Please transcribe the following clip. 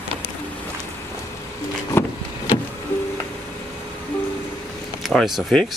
ISOFIX.